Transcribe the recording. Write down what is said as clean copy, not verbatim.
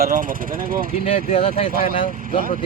রহমতে, তাই না গো? দিনে 2000 থাকে, থাকে না জনপ্রতি।